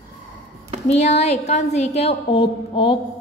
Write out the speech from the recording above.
My ơi, con gì kêu ộp ộp?